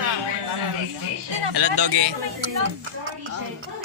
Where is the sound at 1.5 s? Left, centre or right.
Right.